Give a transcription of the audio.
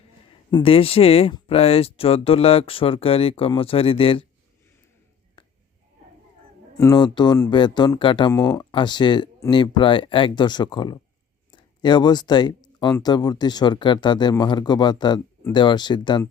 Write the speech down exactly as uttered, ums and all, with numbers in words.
দেশে প্রায় চোদ্দ লাখ সরকারি কর্মচারীদের নতুন বেতন কাঠামো আসেনি প্রায় এক দশক হলো। এ অবস্থায় অন্তর্বর্তী সরকার তাদের মহার্ঘ ভাতা দেওয়ার সিদ্ধান্ত।